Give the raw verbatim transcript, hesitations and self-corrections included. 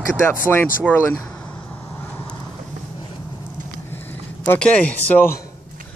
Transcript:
Look at that flame swirling. Okay, so.